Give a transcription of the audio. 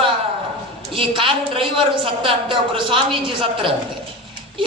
ಈ car driver ಸತ್ತ ಅಂತೆ, ಒಬ್ಬರು ಸ್ವಾಮೀಜಿ ಸತ್ರಂತೆ.